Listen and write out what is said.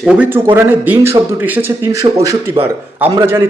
পবিত্র কোরআনে দিন শব্দটি এসেছে 365 বার। আমরা জানি।